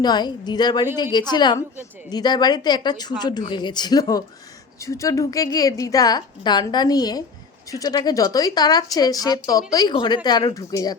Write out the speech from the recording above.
নয়, দিদার বাড়িতে গেছিলাম, দিদার বাড়িতে একটা ছুঁচো ঢুকে গেছিলো। ছুঁচো ঢুকে গিয়ে দিদা ডান্ডা নিয়ে ছুঁচোটাকে যতই তাড়াচ্ছে সে ততই ঘরেতে আরও ঢুকে যাচ্ছে।